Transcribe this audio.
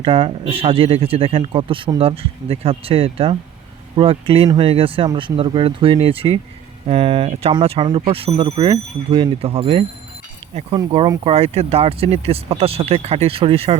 এটা সাজিয়ে রেখেছি, দেখেন কত সুন্দর দেখাচ্ছে। এটা পুরো ক্লিন হয়ে গেছে, আমরা সুন্দর করে ধুয়ে নিয়েছি। চামড়া ছাড়ানোর পর সুন্দর করে ধুয়ে নিতে হবে। এখন গরম কড়াইতে দারচিনি তেজপাতার সাথে খাঁটি সরিষার